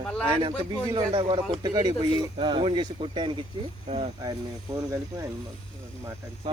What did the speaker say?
ఆయన ఎంత బిజీలో ఉండా కూడా కొట్టుకాడికి పోయి ఫోన్ చేసి కొట్టానికి ఇచ్చి ఆయన్ని ఫోన్ కలిపి ఆయన మాట్లాడి.